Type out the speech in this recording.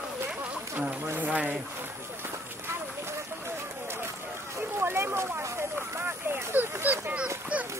ว่ายังไง พี่บัวเล่นเมื่อวานสนุกมากเลยอะ